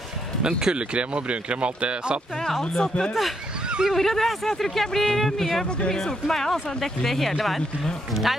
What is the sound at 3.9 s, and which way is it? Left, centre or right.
Speech, centre.